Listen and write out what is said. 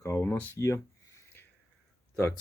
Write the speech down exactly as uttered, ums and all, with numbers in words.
У нас є. Так.